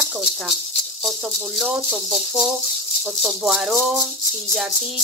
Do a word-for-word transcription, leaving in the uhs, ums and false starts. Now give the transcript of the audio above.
Cosas. Osobuló, sobofó, osoboaró, iyati.